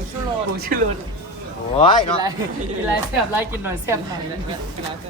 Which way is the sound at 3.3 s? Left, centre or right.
Centre.